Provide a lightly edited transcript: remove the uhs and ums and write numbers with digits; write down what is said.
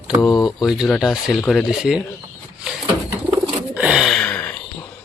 তো ওই জোড়াটা সেল করে দিছি।